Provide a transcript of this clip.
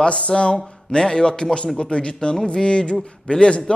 Ação, né? Eu aqui mostrando que eu estou editando um vídeo, beleza? Então